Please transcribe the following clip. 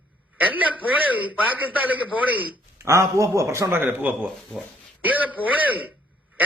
എല്ലാം പോളേ, പാകിസ്ഥാനിലേക്ക് പോളേ. ആ, പോവാ പോവാ, പ്രശ്നം ഉണ്ടാക്കല്ലേ, പോവാ പോവാ പോവാ. നീ അത് പോളേ.